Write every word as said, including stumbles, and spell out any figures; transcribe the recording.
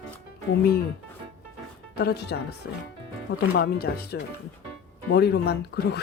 몸이 따라주지 않았어요. 어떤 마음인지 아시죠, 여러분? 머리로만 그러고.